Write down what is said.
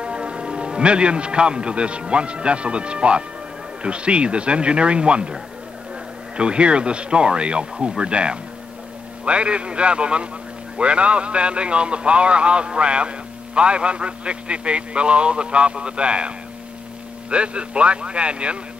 Millions come to this once desolate spot to see this engineering wonder, to hear the story of Hoover Dam. Ladies and gentlemen, we're now standing on the powerhouse ramp, 560 feet below the top of the dam. This is Black Canyon.